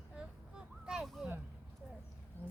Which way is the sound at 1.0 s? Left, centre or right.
Centre.